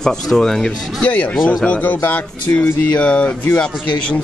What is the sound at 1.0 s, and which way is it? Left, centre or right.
Speech, left.